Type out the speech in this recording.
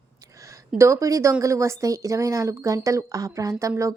దోపిడీ దొంగలు వస్తే 24 గంటలు ఆ ప్రాంతంలో.